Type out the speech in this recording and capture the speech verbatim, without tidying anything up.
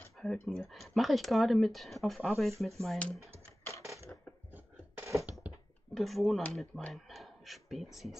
Halten wir. Mache ich gerade mit auf Arbeit mit meinen Bewohnern, mit meinen Spezies.